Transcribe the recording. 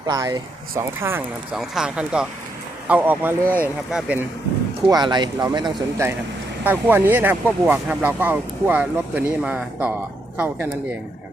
ปลายสองข้างนะครับสองข้างท่านก็ เอาออกมาเลยนะครับ ว่าเป็นขั้วอะไรเราไม่ต้องสนใจนะครับ ถ้าขั้วนี้นะครับขั้วบวกนะครับ เราก็เอาขั้วลบตัวนี้มาต่อเข้าแค่นั้นเองครับ